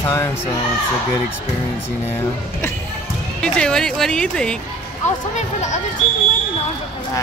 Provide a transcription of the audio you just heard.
Time, so it's a good experience, you know. AJ, what do you think? I was hoping for the other team to win. No, I'm joking.